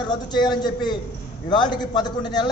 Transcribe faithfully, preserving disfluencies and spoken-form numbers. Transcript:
రద్దు చేయాలని చెప్పి ఇవాళకి పదకొండు నెలల.